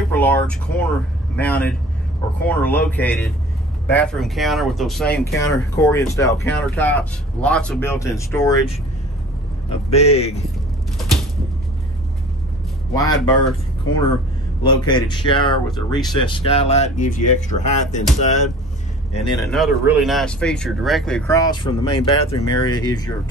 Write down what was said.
Super large corner mounted or corner located bathroom counter with those same counter Corian style countertops, lots of built-in storage, a big wide berth corner located shower with a recessed skylight, gives you extra height inside. And then another really nice feature directly across from the main bathroom area is your